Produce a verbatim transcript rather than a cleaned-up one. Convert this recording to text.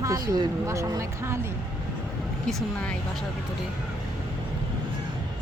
খালি বাসা মনে হয় খালি, কিছু নাই বাসার ভিতরে।